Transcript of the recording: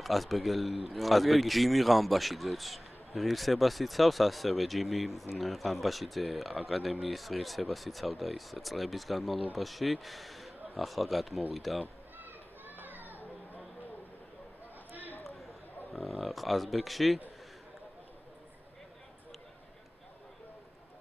ყაზბეგის ჯიმი ღამბაშიძეც ღირსებას იცავს, ასევე ჯიმი ღამბაშიძე აკადემიის ღირსებას იცავდა ის წლების განმავლობაში, ახლა გადმოვიდა ყაზბეგში.